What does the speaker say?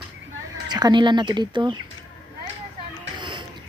Sa kanila na to dito.